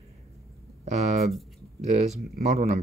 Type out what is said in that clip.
The model number.